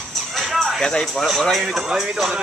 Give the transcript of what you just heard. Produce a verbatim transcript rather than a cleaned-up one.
Quédate ahí, cógelo, cógelo ahí mismito, cógelo ahí mismito.